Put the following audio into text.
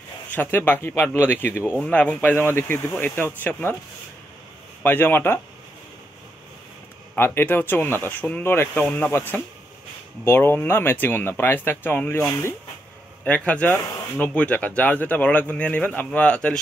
সাথে বাকি পার্টগুলো দেখিয়ে দিব, ওড়না এবং পায়জামা দেখিয়ে দিব। এটা হচ্ছে আপনার পায়জামাটা, আর এটা হচ্ছে ওড়নাটা। সুন্দর একটা ওড়না পাচ্ছেন, বড় ওড়না, ম্যাচিং ওড়না। প্রাইস থাকছে অনলি 1090 টাকা। যার যেটা ভালো লাগবে নিয়ে নেবেন। আপনারা চাইলে।